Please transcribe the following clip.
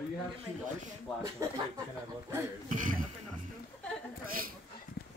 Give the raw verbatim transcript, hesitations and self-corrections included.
You have two lights flashing too, it's gonna look weird. My upper nostril.